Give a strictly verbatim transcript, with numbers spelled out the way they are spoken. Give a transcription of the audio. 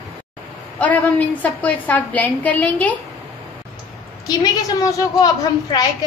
और अब हम इन सबको एक साथ ब्लेंड कर लेंगे। कीमे के समोसों को अब हम फ्राई कर।